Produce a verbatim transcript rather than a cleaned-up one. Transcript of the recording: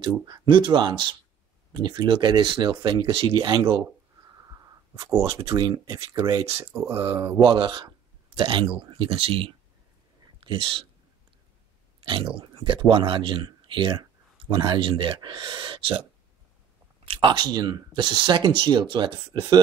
Into neutrons. And if you look at this little thing, you can see the angle, of course, between, if you create uh, water, the angle, you can see this angle. You get one hydrogen here, one hydrogen there. So oxygen, that's the second shield. So at the, the first